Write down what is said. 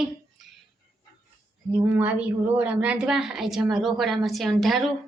ને હું આવી હું રોહડામાં રાંધવા. આજે અમારા રોહડામાં છે અંધારું.